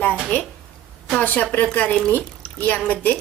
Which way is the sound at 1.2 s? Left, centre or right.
Left.